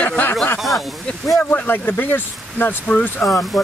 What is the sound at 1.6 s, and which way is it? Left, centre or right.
Speech, left.